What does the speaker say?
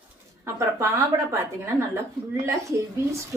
அப்புறம் பாவாடை பார்த்தீங்கன்னா நல்லா ஃபுல்லாக ஹெவி.